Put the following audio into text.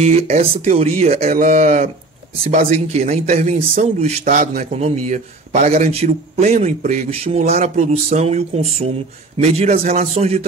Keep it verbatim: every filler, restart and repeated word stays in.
essa teoria, ela se baseia em quê? Na intervenção do Estado na economia para garantir o pleno emprego, estimular a produção e o consumo, medir as relações de